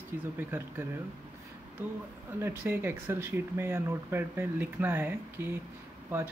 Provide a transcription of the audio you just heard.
चीज़ों पे खर्च कर रहे हो। तो let's say एक एक्सेल शीट में या नोटपैड पे लिखना है कि 5।